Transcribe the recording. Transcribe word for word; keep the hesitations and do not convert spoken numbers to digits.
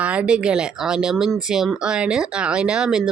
ആടുകളെ. അനമുൻ ജം ആണ്, അനാം എന്ന്.